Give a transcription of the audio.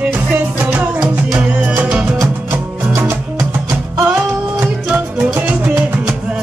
Fé saudade. Oi, ton correr.